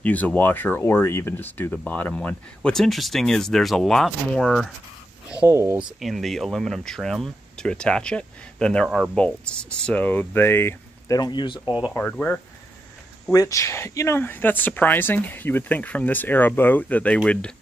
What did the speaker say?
use a washer or even just do the bottom one. What's interesting is there's a lot more holes in the aluminum trim to attach it than there are bolts. So they don't use all the hardware, which, you know, that's surprising. You would think from this era boat that they would